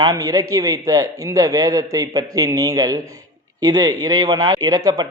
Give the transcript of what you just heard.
நாம் இறக்கி வைத்த இந்த வேதத்தை பற்றி நீங்கள் இது இறைவனால் இறக்கப்பட்ட.